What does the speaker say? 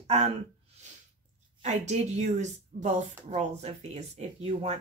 I did use both rolls of these. If you want